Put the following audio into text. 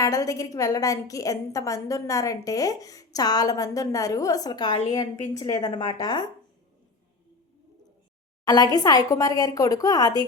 మేడల దగ్గరికి వెళ్ళడానికి ఎంతమంది ఉన్నారంటే చాలామంది ఉన్నారు. అసలు ఖాళీ అనిపించలేదన్నమాట. అలాగే సాయి కుమార్ గారి కొడుకు ఆది.